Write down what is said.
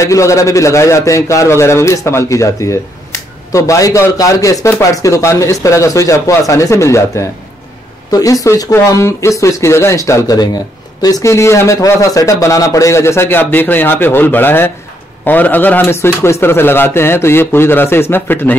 Cycle वगैरह में भी लगाए जाते हैं, कार वगैरह में भी इस्तेमाल की जाती है। तो बाइक और कार के स्पेयर पार्ट्स की दुकान में इस तरह का स्विच आपको आसानी से मिल जाते हैं। तो इस स्विच को हम इस स्विच की जगह इंस्टॉल करेंगे। तो इसके लिए हमें थोड़ा सा सेटअप बनाना पड़ेगा। जैसा कि आप देख रहे हैं यहाँ पे होल बड़ा है और अगर हम इस स्विच को इस तरह से लगाते हैं तो ये पूरी तरह से इसमें फिट नहीं।